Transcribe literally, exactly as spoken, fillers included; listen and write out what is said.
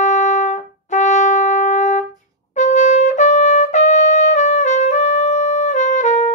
(no speech)